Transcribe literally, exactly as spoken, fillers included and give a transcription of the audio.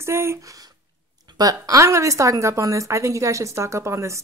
Day. But I'm gonna be stocking up on this. I think you guys should stock up on this.